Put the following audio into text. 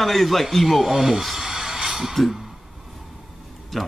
Of is like emo almost. With the